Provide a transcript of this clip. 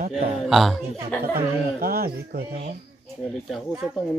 À.